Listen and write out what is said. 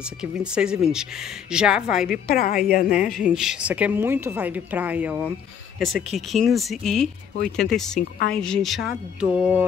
Essa aqui 26,20. Já vibe praia, né, gente? Isso aqui é muito vibe praia, ó. Essa aqui 15,85. Ai, gente, adoro.